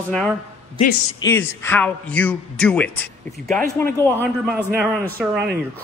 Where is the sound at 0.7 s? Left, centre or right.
Centre.